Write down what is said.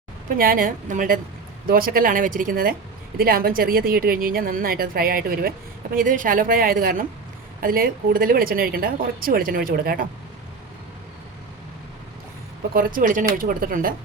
അപ്പോൾ ഞാൻ നമ്മളുടെ ദോശക്കല്ലാണ് വെച്ചിരിക്കുന്നത്. ഇതിലാകുമ്പം ചെറിയ തീ ഇട്ട് കഴിഞ്ഞ് കഴിഞ്ഞാൽ നന്നായിട്ട് അത് ഫ്രൈ ആയിട്ട് വരുവേ. അപ്പം ഇത് ഷാലോ ഫ്രൈ ആയത് കാരണം അതിൽ കൂടുതൽ വെളിച്ചെണ്ണ ഒഴിക്കണ്ട, കുറച്ച് വെളിച്ചെണ്ണ ഒഴിച്ച് കൊടുക്കാം കേട്ടോ. അപ്പോൾ കുറച്ച് വെളിച്ചെണ്ണ ഒഴിച്ച് കൊടുത്തിട്ടുണ്ട്.